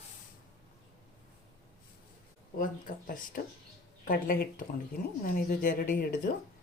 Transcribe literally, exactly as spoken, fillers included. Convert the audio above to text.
ಒಂದು ಕಪ್ಪಷ್ಟು ಕಡಲೆ ಹಿಟ್ಟು ತೊಗೊಂಡಿದ್ದೀನಿ ನಾನಿದು. ಜರಡಿ ಹಿಡಿದು.